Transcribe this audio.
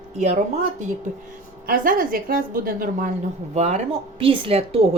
І аромат, якби. А зараз якраз буде нормально. Варимо. Після того,